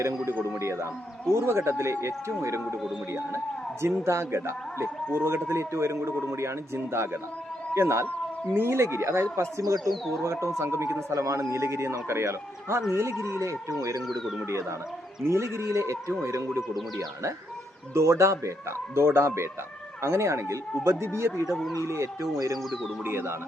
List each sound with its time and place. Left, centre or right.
0.3 s speech: right
0.6 s a man's voice: right
8.0 s a sound: left
8.5 s a man's voice: right
13.4 s speech: right
14.4 s speech: right
17.9 s speech: right
18.9 s a man's voice: right
21.0 s a man's voice: right
21.4 s speech: centre
21.8 s speech: right
23.0 s a man's voice: right